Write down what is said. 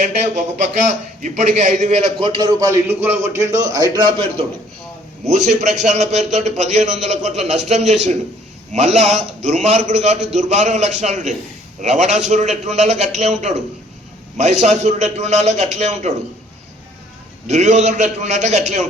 అంటే ఒక పక్క ఇప్పటికే 5,000 కోట్ల రూపాయలు ఇల్లు కూలగొట్టిండు హైడ్రా పేరుతోటి, మూసీ ప్రక్షాళన పేరుతోటి 1,500 కోట్ల నష్టం చేసిండు. మళ్ళా దుర్మార్గుడు కాబట్టి దుర్భారం లక్షణాలు ఉంటాయి. రవణాసురుడు ఎట్లుండాలో గట్లే ఉంటాడు, మహిషాసురుడు ఎట్లుండాలో గట్లే ఉంటాడు, దుర్యోధనుడు ఎట్లుండాలో గట్లే ఉంటాడు.